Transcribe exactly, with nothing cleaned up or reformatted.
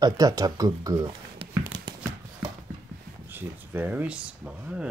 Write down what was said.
Uh, that's a good girl. She's very smart.